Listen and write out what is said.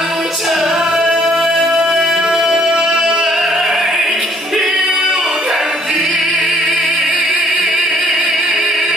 Take, you can give.